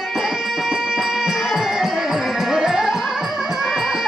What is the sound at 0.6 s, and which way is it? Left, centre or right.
Music, centre.